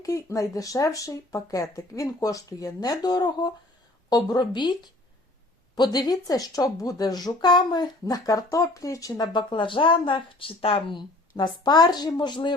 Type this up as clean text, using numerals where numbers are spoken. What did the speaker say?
Найдешевший пакетик. Він коштує недорого. Обробіть, подивіться, що буде з жуками на картоплі, чи на баклажанах, чи там на спаржі, можливо.